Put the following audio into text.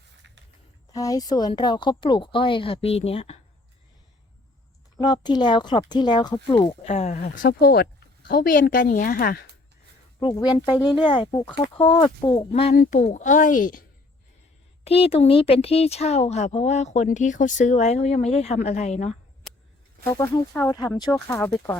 ท้ายสวนเราเขาปลูกอ้อยค่ะ ปีเนี้ย รอบที่แล้วครอบที่แล้วเขาปลูกข้าวโพดเขาเวียนกันอย่างเงี้ยค่ะ ปลูกเวียนไปเรื่อยๆ ปลูกข้าวโพด ปลูกมัน ปลูกอ้อย ที่ตรงนี้เป็นที่เช่าค่ะ เพราะว่าคนที่เขาซื้อไว้เขายังไม่ได้ทำอะไรเนาะเขาก็ให้เช่าทำชั่วคราวไปก่อน